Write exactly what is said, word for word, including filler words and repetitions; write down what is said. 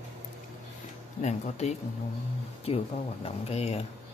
Đang có tiết, chưa có hoạt động cái.